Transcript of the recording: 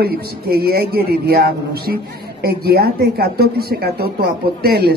Πρόληψη και η έγκαιρη διάγνωση εγγυάται 100% το αποτέλεσμα.